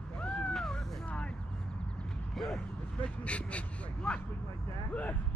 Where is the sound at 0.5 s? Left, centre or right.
Centre.